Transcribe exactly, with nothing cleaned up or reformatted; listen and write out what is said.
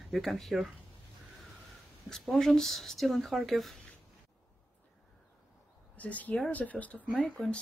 You can hear explosions still in Kharkiv. This year, the first of May, coincides.